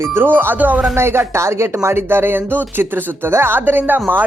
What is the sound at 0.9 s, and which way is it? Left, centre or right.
A woman's voice, right.